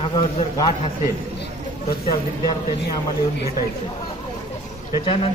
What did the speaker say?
भागावर जर गाठ असेल तर त्या विद्यार्थ्यांनी आम्हाला येऊन भेटायचं. त्याच्यानंतर.